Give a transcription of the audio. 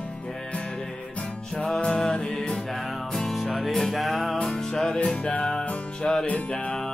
Get it, shut it down, shut it down, shut it down, shut it down.